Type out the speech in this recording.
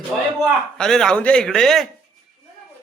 अरे राहून दे इकडे.